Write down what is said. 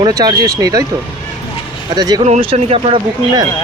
কোনো চার্জেস নেই, তাই তো? আচ্ছা, যে কোনো অনুষ্ঠানে কি আপনারা বুকিং নেন?